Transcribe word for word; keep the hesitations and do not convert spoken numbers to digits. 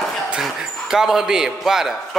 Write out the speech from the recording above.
Calma, Rambinho, para.